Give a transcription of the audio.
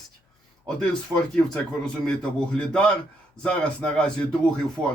Один з фортів, це, як ви розумієте, Вугледар. Зараз наразі другий форт.